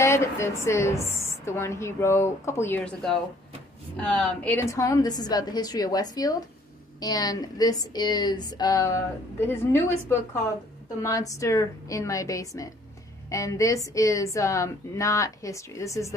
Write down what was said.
This is the one he wrote a couple years ago. Aiden's Home. This is about the history of Westfield. And this is his newest book called The Monster in My Basement. And this is not history. This is